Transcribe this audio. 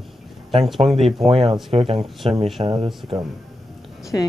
Quand tu pognes des points, en tout cas, quand tu tues un méchant, là, c'est comme. Ok.